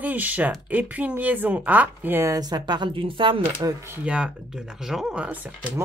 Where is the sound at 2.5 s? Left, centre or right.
Right.